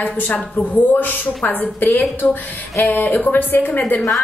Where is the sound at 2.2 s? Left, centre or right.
Centre.